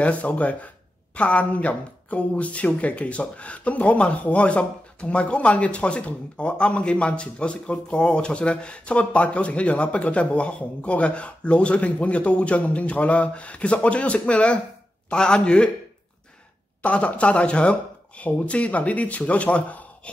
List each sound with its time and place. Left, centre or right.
0.0 s speech: left
16.8 s speech: left